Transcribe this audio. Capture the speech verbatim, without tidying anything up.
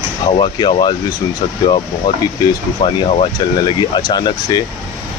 हवा की आवाज़ भी सुन सकते हो आप, बहुत ही तेज़ तूफ़ानी हवा चलने लगी अचानक से।